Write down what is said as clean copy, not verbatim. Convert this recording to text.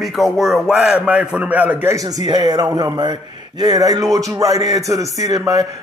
Meeko Worldwide, man, from them allegations he had on him, man. Yeah, they lured you right into the city, man.